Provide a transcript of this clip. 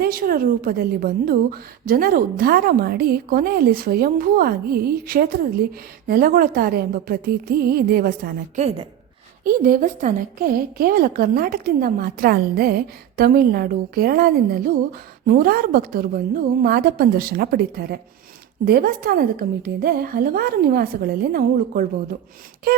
ಮಾದೇಶ್ವರ ರೂಪದಲ್ಲಿ ಬಂದು ಜನರ ಉದ್ಧಾರ ಮಾಡಿ ಕೊನೆಯಲ್ಲಿ ಸ್ವಯಂಭೂ ಆಗಿ ಈ ಕ್ಷೇತ್ರದಲ್ಲಿ ನೆಲೆಗೊಳ್ಳುತ್ತಾರೆ ಎಂಬ ಪ್ರತೀತಿ ಈ ದೇವಸ್ಥಾನಕ್ಕೆ ಇದೆ. ಈ ದೇವಸ್ಥಾನಕ್ಕೆ ಕೇವಲ ಕರ್ನಾಟಕದಿಂದ ಮಾತ್ರ ಅಲ್ಲದೆ ತಮಿಳುನಾಡು, ಕೇರಳದಿಂದಲೂ ನೂರಾರು ಭಕ್ತರು ಬಂದು ಮಾದಪ್ಪನ ದರ್ಶನ ಪಡೀತಾರೆ. ದೇವಸ್ಥಾನದ ಕಮಿಟಿ ಇದೆ. ಹಲವಾರು ನಿವಾಸಗಳಲ್ಲಿ ನಾವು ಉಳ್ಕೊಳ್ಬೋದು.